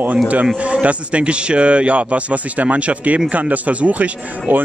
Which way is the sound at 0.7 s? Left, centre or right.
Right.